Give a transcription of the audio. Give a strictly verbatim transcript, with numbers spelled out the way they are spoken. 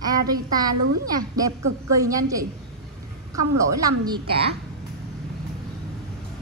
Arita lưới nha, đẹp cực kỳ nha anh chị, không lỗi lầm gì cả.